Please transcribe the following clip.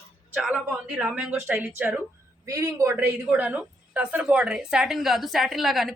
చాలా బాగుంది. Raw mango style ఇచ్చారు. వీవింగ్ బార్డరే ఇది కూడాను, టసర్ బార్డరే, సాటిన్ కాదు, సాటిన్ లాగా.